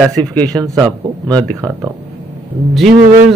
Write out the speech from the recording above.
Classifications आपको मैं दिखाता हूँ। जी व्यूअर्स,